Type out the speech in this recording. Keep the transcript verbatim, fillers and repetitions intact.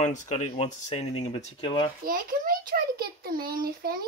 Anyone's got it, wants to see anything in particular? Yeah, can we try to get them in? If any.